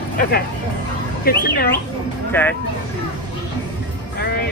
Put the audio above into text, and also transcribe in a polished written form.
Okay. Good to know. Okay. All right.